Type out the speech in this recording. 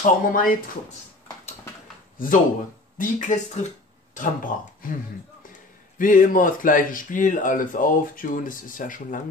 Schauen wir mal jetzt kurz. So, Digles trifft Trampa. Wie immer das gleiche Spiel, alles auf, June, das ist ja schon lange.